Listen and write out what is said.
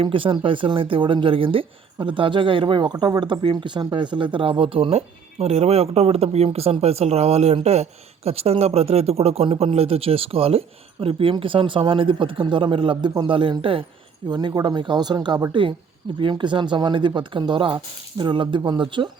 కిసాన్ పైసలను అయితే ఇవ్వడం జరిగింది. మరి తాజాగా 21వ విడత పిఎం కిసాన్ పైసలు అయితే రాబోతూ ఉన్నాయి. మరి 21వ విడత పిఎం కిసాన్ పైసలు రావాలి అంటే ఖచ్చితంగా ప్రతి రైతు కూడా కొన్ని పనులు అయితే చేసుకోవాలి. మరి పిఎం కిసాన్ సమ్మాన్ నిధి పథకం ద్వారా మీరు లబ్ధి పొందాలి అంటే ఇవన్నీ కూడా మీకు అవసరం కాబట్టి ఈ పిఎం కిసాన్ సమ్మాన్ నిధి పథకం ద్వారా మీరు లబ్ధి పొందొచ్చు.